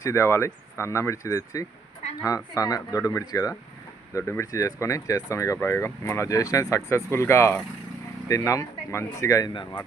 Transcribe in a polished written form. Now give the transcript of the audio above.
తేవాలి, సన్న మిర్చి తెచ్చి, సన్న దొడ్డు మిర్చి కదా, దొడ్డు మిర్చి చేసుకొని చేస్తాం ఇక ప్రయోగం. మొన్న చేసిన సక్సెస్ఫుల్గా తిన్నాం, మంచిగా అయింది అనమాట.